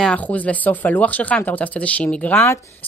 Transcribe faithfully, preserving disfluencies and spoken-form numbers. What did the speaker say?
מאה אחוז לסוף הלוח שלך, אם אתה רוצה לעשות איזושהי מגרעת.